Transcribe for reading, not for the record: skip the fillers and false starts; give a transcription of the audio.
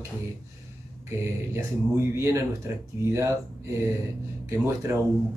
Que le hace muy bien a nuestra actividad, que muestra un